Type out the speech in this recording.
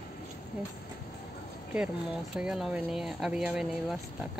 Qué hermoso, yo no había venido hasta acá.